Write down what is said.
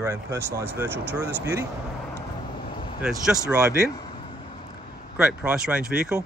Your own personalised virtual tour of this beauty. It has just arrived in. Great price range vehicle.